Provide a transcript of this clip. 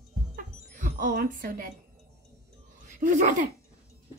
Oh, I'm so dead. It was right there.